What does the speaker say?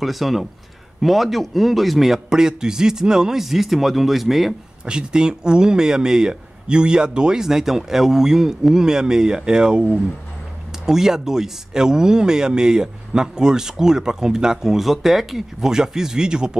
Coleção não. Model 126 preto existe? Não, não existe Model 126. A gente tem o 166 e o IA2, né? Então é o 166, é o IA2 é o 166 na cor escura para combinar com o Zotac. Já fiz vídeo, vou